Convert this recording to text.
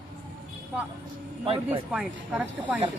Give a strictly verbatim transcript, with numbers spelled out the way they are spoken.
Note this point, correct point.